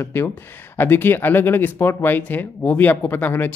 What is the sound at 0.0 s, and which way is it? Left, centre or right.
Speech, left.